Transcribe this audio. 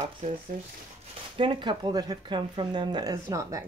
Boxes. There's been a couple that have come from them that is not that